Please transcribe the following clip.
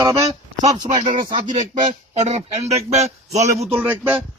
বেড়াবে, সব সময় একটা করে ছাতি রাখবে, একটা ফ্যান রাখবে, জলে বোতল রাখবে।